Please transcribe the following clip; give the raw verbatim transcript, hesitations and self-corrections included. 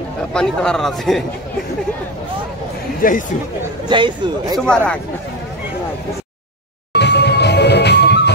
पानी तो हर আছে। जयसु जयसु सुमारांग।